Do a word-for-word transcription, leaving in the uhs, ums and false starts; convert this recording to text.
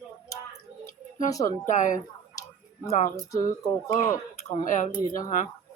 ถ้าสนใจ อยากจะซื้อโกโก้ของ แอล ดี นะคะ